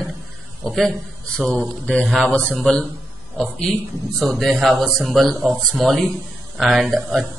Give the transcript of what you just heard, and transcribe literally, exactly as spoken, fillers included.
Okay, so they have a symbol of E, so they have a symbol of small e and a.